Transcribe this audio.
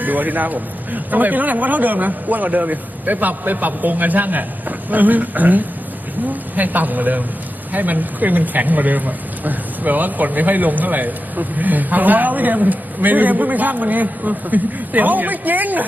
ดูที่หน้าผม แต่มากินเท่าไหร่มันก็เท่าเดิมนะ อ้วนกว่าเดิมอีก ไปปรับกรงกันช่างอ่ะ ให้ต่ำกว่าเดิม ให้มันแข็งกว่าเดิมอ่ะแบบว่ากดไม่ค่อยลงเท่าไหร่ เอาแล้วพี่เกม ไม่รู้ พี่เกมไม่ช่างมันไง เดี๋ยว ไม่จริง